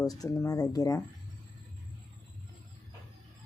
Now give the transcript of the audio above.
వస్తుంది మా దగ్గర.